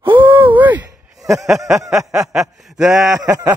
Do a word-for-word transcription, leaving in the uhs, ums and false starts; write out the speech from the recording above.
Woo-wee.